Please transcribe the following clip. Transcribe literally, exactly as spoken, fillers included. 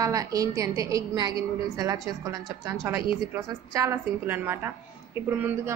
అలా ఏంటి అంటే egg Maggi noodles ఎలా చేసుకోవాలని చెప్తాను. చాలా ఈజీ ప్రాసెస్, చాలా సింపుల్ అనమాట. ఇప్పుడు ముందుగా.